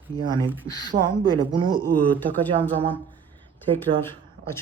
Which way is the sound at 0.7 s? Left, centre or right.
Centre.